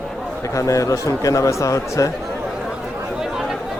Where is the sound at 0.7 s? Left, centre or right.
Left.